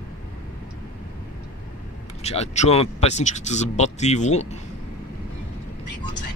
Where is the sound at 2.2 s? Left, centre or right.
Centre.